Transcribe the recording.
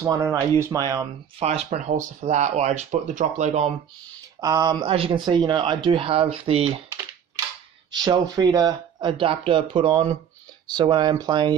One, and I use my Firesprint holster for that, or I just put the drop leg on. As you can see, you know, I do have the shell feeder adapter put on, so when I am playing,